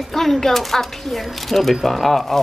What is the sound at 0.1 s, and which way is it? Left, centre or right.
Speech, centre.